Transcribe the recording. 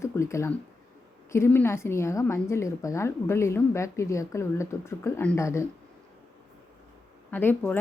குளிக்கலாம். கிருமி நாசினியாக மஞ்சள் இருப்பதால் உடலிலும் பாக்டீரியாக்கள் உள்ள தொற்றுக்கள் அண்டாது. அதே போல்.